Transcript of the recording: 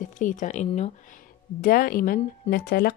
الثيتا إنه دائما نتلقى.